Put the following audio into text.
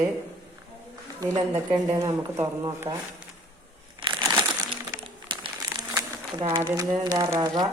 ഇതിലെന്തൊക്കെയുണ്ടെന്ന് നമുക്ക് തുറന്നു നോക്കാം. ഇതാദ്യം തന്നെ ഇതാ റവ.